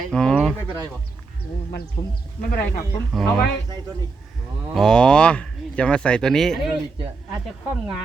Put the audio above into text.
อ๋อ ไม่เป็นไรบ่ โอ้มันผมไม่เป็นไรครับผม อ๋อ เอาไว้ อ๋อ จะมาใส่ตัวนี้ อันนี้อาจจะคว่ำหงาย